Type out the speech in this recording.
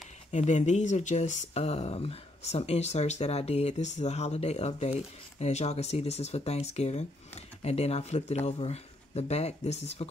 And then these are just some inserts that I did. This is a holiday update. And as y'all can see, this is for Thanksgiving. And then I flipped it over the back. This is for